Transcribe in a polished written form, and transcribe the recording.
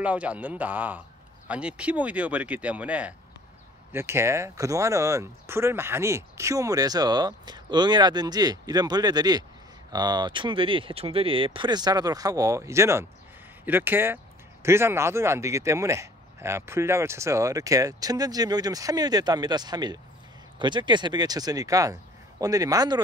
올라오지 않는다. 완전히 피복이 되어 버렸기 때문에 이렇게 그동안은 풀을 많이 키움을 해서 응애라든지 이런 벌레들이 충들이 해충들이 풀에서 자라도록 하고, 이제는 이렇게 더 이상 놔두면 안 되기 때문에 풀약을 쳐서 이렇게 천전지 여기 지금 3일 됐답니다. 3일. 그저께 새벽에 쳤으니까 오늘이 만으로.